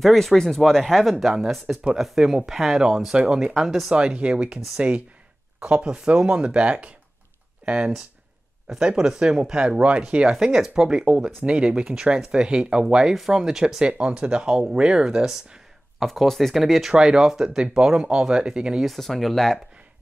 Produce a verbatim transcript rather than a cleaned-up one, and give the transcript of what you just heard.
Various reasons why they haven't done this is put a thermal pad on. So on the underside here, we can see copper film on the back, and if they put a thermal pad right here, I think that's probably all that's needed. We can transfer heat away from the chipset onto the whole rear of this. Of course, there's gonna be a trade-off that the bottom of it, if you're gonna use this on your lap,